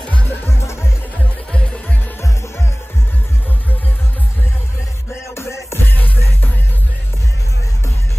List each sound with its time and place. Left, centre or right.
0.0 s music: centre
0.5 s music: left
5.3 s music: left